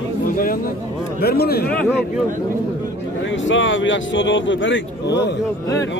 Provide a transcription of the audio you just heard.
Ver bunu. Yok yok. Bering usta abi, yaxshi savdo oldi. Bering. Yok yok.